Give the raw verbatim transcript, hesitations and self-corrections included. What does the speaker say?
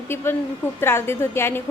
ती पण खूप त्रास देत होती आणि.